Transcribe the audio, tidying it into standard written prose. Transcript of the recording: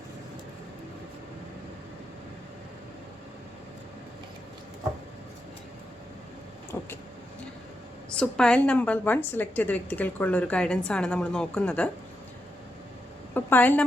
Okay, so pile number 1 select ചെയ്ത വ്യക്തികൾക്കുള്ളൊരു guidance ആണ് നമ്മൾ നോക്കുന്നത്. അപ്പോൾ പൈൽ